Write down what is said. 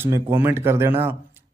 में कमेंट कर देना।